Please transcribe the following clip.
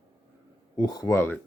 Ухвали.